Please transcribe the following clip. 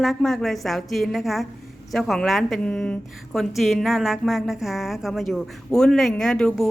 รักมากเลยสาวจีนนะคะ เจ้าของร้านเป็นคนจีนน่ารักมากนะคะเขามาอยู่วุ้นเล่งดูบู